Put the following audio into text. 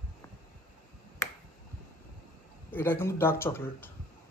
এটা কিন্তু dark chocolate.